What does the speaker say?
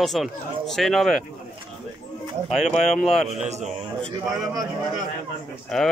Olsun. Hüseyin abi. Hayırlı bayramlar. Hayırlı bayramlar. Evet.